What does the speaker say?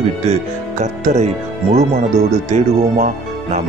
விட்டு கர்த்தரை முழு மனதோடு தேடுவோமா? நாம்.